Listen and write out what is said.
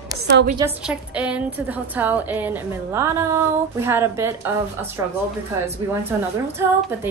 So we just checked in to the hotel in Milano. We had a bit of a struggle because we went to another hotel, but they